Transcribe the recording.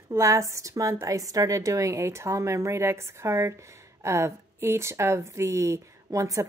Last month I started doing a tall Memorydex card of each of the Once